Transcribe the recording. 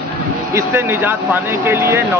इससे निजात पाने के लिए।